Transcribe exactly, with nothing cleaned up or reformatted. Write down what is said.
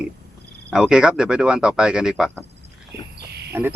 โอเคครับ เดี๋ยวไปดูอันต่อไปกันดีกว่าครับ อันนี้